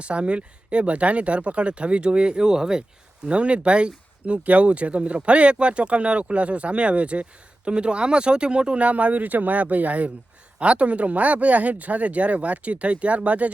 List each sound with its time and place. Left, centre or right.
0.0 s speech: right